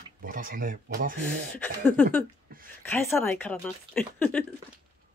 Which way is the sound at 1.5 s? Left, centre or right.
Centre.